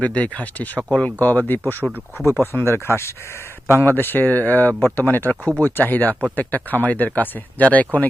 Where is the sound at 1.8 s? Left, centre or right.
Centre.